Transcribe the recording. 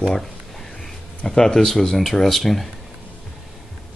Block. I thought this was interesting.